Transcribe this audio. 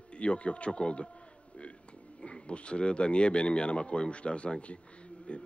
Yok yok, çok oldu. Bu sırığı da niye benim yanıma koymuşlar sanki?